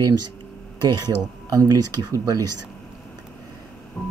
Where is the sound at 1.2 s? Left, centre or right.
Right.